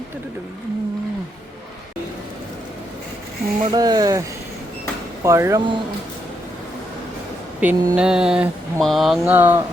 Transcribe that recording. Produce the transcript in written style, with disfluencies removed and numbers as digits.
നമ്മുടെ പഴം, പിന്നെ മാങ്ങ.